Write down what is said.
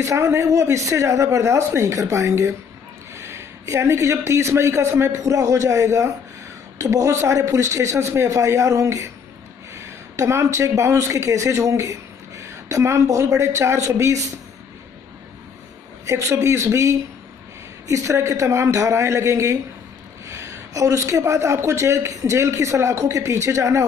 किसान है वो अब इससे ज़्यादा बर्दाश्त नहीं कर पाएंगे। यानी कि जब 30 मई का समय पूरा हो जाएगा तो बहुत सारे पुलिस स्टेशन में एफआईआर होंगे, तमाम चेक बाउंस के केसेज होंगे, तमाम बहुत बड़े 420, 120 बी इस तरह के तमाम धाराएं लगेंगी और उसके बाद आपको जेल की सलाखों के पीछे जाना।